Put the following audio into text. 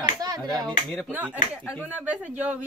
Andrea, mire, pues, No, es que algunas veces yo vi.